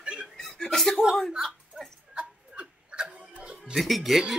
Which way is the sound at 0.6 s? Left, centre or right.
Centre.